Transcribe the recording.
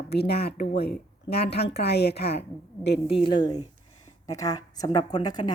วินาศด้วย งานทางไกลอะค่ะเด่นดีเลย นะคะสำหรับคนลัคนา